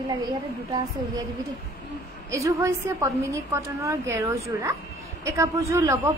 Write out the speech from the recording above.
লাগে। ইয়াতে দুটা আছে, উলিয়াই দিবি দেই। এইযোৰ হৈছে পদ্মিনী কটনৰ গেৰযোৰা। এই কাপোৰযোৰ ল'ব।